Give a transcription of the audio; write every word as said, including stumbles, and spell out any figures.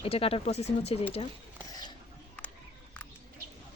এটা কাটার প্রসেসিং হচ্ছে যে এটা।